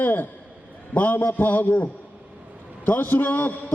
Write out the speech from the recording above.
마음 아파하고 갈수록.